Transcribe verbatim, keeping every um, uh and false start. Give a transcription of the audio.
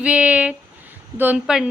दिवे, दोन पण.